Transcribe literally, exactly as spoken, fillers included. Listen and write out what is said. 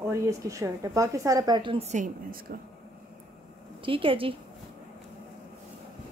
और ये इसकी शर्ट है, बाकी सारा पैटर्न सेम है इसका। ठीक है जी।